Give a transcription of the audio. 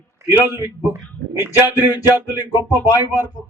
ఈరోజు విద్యార్థుల్ని గొప్ప భావి భారత.